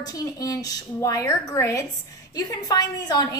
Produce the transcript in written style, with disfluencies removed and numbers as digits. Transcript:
14-inch wire grids. You can find these on